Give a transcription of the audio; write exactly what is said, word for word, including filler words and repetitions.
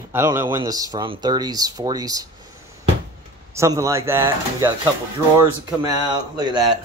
I don't know when this is from, thirties, forties, something like that. We got a couple drawers that come out. Look at that.